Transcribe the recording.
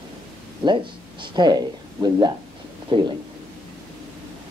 Let's stay with that feeling.